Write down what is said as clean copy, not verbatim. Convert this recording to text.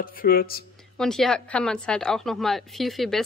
Führt. Und hier kann man es halt auch nochmal viel, viel besser.